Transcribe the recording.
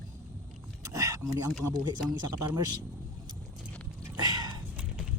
Amo ni ang pangabuhi sang isa ka farmers.